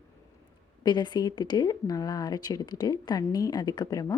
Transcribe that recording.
இப்போ இதை சேர்த்துட்டு நல்லா அரைச்சி எடுத்துகிட்டு தண்ணி அதுக்கப்புறமா.